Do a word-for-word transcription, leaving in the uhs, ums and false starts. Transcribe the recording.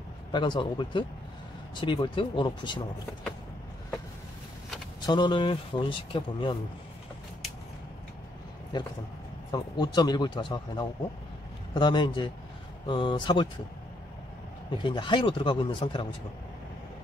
빨간 선 오 볼트, 십이 볼트, on off 신호 이렇게 돼요. 전원을 on 시켜 보면 이렇게 됩니다. 오 점 일 볼트가 정확하게 나오고, 그 다음에 이제 어, 사 볼트 이렇게 이제 high로 들어가고 있는 상태라고 지금.